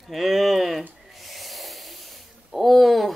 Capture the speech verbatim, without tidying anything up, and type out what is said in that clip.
Hmm. Oh.